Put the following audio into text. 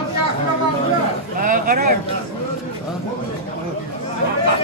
Qarang.